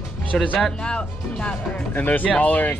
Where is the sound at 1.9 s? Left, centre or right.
Left.